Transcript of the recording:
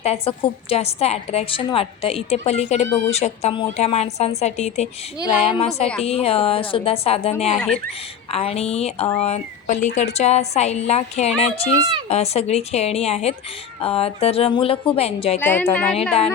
त्याचं खूप जास्त ॲट्रॅक्शन वाटतं. इथे पलीकडे बघू शकता, मोठ्या माणसांसाठी इथे व्यायामासाठी सुद्धा साधने आहेत आणि पलीकडच्या साईडला खेळण्याची सगळी खेळणी आहेत. तर मुलं खूप एन्जॉय करतात आणि.